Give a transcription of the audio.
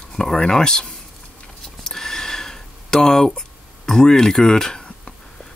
Not very nice. Dial, really good.